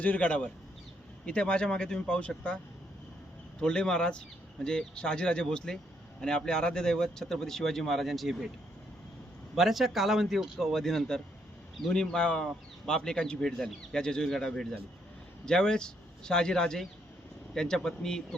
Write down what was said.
जेजुरीगडावर इथे माझ्या मागे तुम्ही पाहू शकता थोरले महाराज म्हणजे शहाजीराजे भोसले आणि आपले आराध्य दैवत छत्रपती शिवाजी महाराजांची ही भेट. बऱ्याचशा कालावधीनंतर दोन्ही बापलेकांची भेट झाली, या जेजुरीगडावर भेट झाली. ज्यावेळेस शहाजीराजे त्यांच्या पत्नी.